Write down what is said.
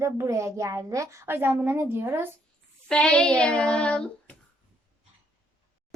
De buraya geldi. O yüzden buna ne diyoruz? Fail.